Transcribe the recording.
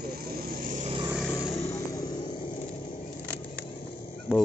Bầu.